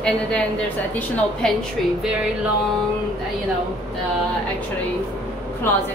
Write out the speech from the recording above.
And then there's additional pantry, very long, the actually closet.